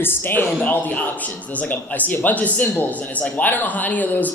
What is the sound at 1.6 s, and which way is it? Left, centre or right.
Speech, left.